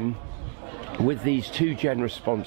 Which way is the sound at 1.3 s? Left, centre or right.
Centre.